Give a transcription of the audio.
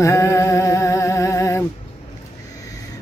है।